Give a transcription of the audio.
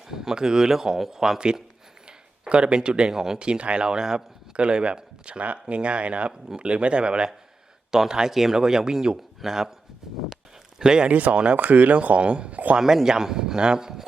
มันคือเรื่องของความฟิต ก็จะเป็นจุดเด่นของทีมไทยเรานะครับ ก็เลยแบบชนะง่าย ๆนะครับ หรือแม้แต่แบบอะไร ตอนท้ายเกมเราก็ยังวิ่งอยู่นะครับ และอย่างที่สองนะครับคือเรื่องของความแม่นยำนะครับ